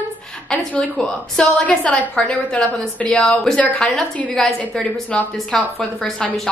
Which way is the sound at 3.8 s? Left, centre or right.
Centre.